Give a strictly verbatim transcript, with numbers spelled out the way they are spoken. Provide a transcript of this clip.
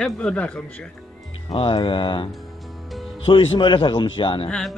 Hep o takılmış. Vay be. Soy isim öyle takılmış yani. Ha.